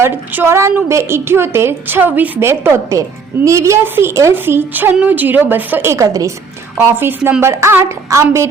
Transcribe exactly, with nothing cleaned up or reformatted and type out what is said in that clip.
ચોરાણું બે ઇઠ્યોતેર છવ્વીસ બે તોતેર, નેવ્યાસી એંસી છન્નું જીરો બસો એકત્રીસ, ઓફિસ નંબર આઠ, આંબે.